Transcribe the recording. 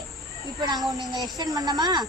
இப்போ நாங்கள் ஒன்று இங்கே எக்ஸ்டெண்ட் பண்ணோமா?